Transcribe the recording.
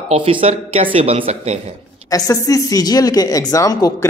Officer कैसे बन सकते हैं। एसएससी सीजीएल के एग्जाम को।